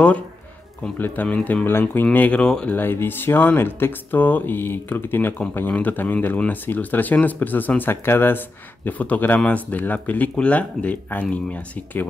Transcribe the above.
Completamente en blanco y negro la edición, el texto, y creo que tiene acompañamiento también de algunas ilustraciones, pero esas son sacadas de fotogramas de la película de anime. Así que.